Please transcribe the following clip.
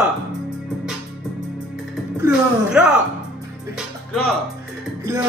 Gra. Gra. Gra.